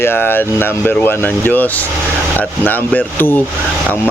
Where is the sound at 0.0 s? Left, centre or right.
Left.